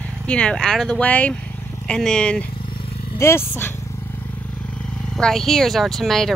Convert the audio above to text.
You know, out of the way. And then this right here is our tomato